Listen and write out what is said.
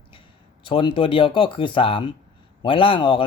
ชนตัวเดียวก็คือ 3 หวยล่างออก